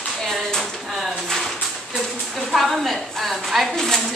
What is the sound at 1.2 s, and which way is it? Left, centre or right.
A woman's voice, centre.